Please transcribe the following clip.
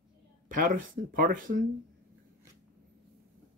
Patterson.